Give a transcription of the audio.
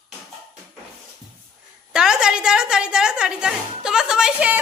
তাড়াতাড়ি তাড়াতাড়ি তাড়াতাড়ি তাড়াতাড়ি, তোমার সময় শেষ।